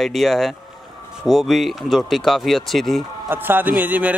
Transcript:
Idea है, वो भी झोटी काफ़ी अच्छी थी। अच्छा आदमी है जी, मेरे।